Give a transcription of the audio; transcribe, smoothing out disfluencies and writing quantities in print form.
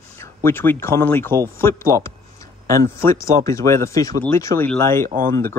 which we'd commonly call flip-flop. And flip-flop is where the fish would literally lay on the